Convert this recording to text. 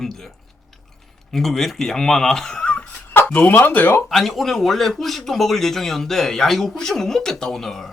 이거 왜 이렇게 양 많아? 너무 많은데요? 아니 오늘 원래 후식도 먹을 예정이었는데 야 이거 후식 못 먹겠다 오늘.